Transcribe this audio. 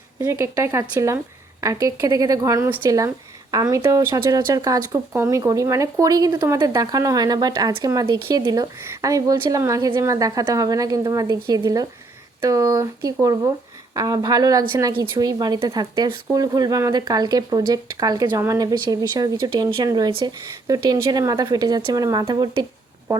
সে কেকটাই খাচ্ছিলাম আর কেক খেতে খেতে ঘর মুছছিলাম। আমি তো সচরাচর কাজ খুব কমই করি, মানে করি কিন্তু তোমাদের দেখানো হয় না, বাট আজকে মা দেখিয়ে দিল। আমি বলছিলাম মাকে যে মা দেখাতে হবে না, কিন্তু মা দেখিয়ে দিল। তো কি করব, ভালো লাগছে না কিছুই বাড়িতে থাকতে। স্কুল খুলবে আমাদের কালকে, প্রজেক্ট কালকে জমা নেবে, সেই বিষয়ে কিছু টেনশন রয়েছে। তো টেনশনে মাথা ফেটে যাচ্ছে, মানে মাথা ভর্তি।